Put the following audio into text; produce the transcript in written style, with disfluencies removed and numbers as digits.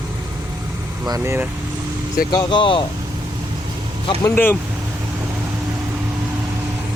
ประมาณนี้นะ เสียก็ ขับเหมือนเดิม